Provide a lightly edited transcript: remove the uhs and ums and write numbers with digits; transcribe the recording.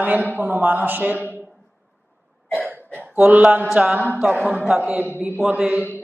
কোনো মানুষের কল্যাণ চান তখন তাকে বিপদে।